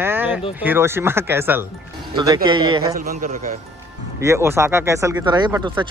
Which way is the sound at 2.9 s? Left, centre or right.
Right.